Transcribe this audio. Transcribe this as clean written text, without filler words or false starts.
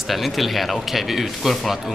Ställning till det här. Okej, vi utgår från att